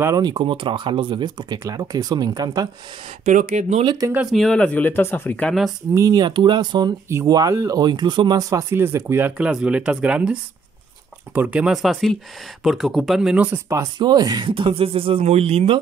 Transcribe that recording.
Y cómo trabajar los bebés, porque claro que eso me encanta, pero que no le tengas miedo a las violetas africanas miniaturas, son igual o incluso más fáciles de cuidar que las violetas grandes. ¿Por qué más fácil? Porque ocupan menos espacio, entonces eso es muy lindo.